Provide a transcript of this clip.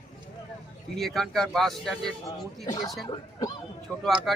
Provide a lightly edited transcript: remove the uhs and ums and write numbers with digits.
তিনি এখানকার বাস স্ট্যান্ডের অনুমতি দিয়েছেন ছোট আকার।